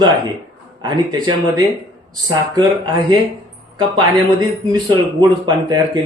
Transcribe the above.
आहे आणि त्याच्यामध्ये साखर आहे का पाण्यामध्ये मिसळ गोड पाणी तयार केले.